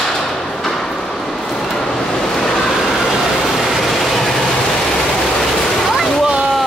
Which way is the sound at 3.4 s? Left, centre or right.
Centre.